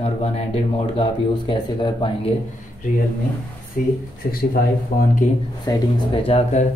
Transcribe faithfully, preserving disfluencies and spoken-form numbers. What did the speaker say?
और one handed mode का आप यूज़ कैसे कर पाएंगे Realme C sixty five phone की सेटिंग्स पे जाकर।